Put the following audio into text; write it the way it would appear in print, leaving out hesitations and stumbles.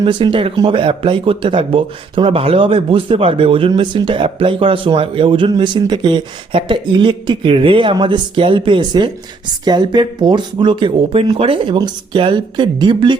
মেশিনটা এরকমভাবে অ্যাপ্লাই করতে থাকবো, তোমরা ভালোভাবে বুঝতে পারবে। ওজন মেশিনটা অ্যাপ্লাই করার সময় ওজন মেশিন থেকে একটা ইলেকট্রিক রে আমাদের স্ক্যাল্পে এসে স্ক্যাল্পের পোর্সগুলোকে ওপেন করে এবং স্ক্যাল্পকে ডিপলি